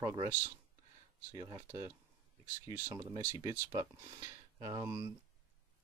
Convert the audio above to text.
Progress, so you'll have to excuse some of the messy bits, but